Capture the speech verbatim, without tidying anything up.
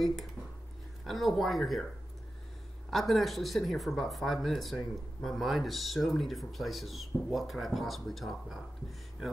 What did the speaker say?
Week. I don't know why you're here. I've been actually sitting here for about five minutes saying my mind is so many different places. What could I possibly talk about? And